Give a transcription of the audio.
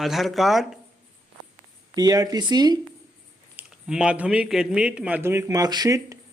Aadhaar card, PRTC, Madhyamik admit, Madhyamik marksheet.